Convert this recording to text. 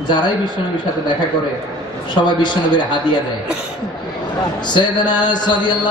যারাই বিশ্বনবীর সাথে দেখা করে সবাই বিশ্বনবীর হাদিয়া দেয়। সাইয়েদনা আনাস রাদিয়াল্লাহু।